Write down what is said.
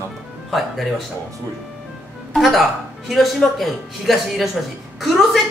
なった。はい、なりました。あ、すごいじゃん。ただ広島県東広島市黒瀬。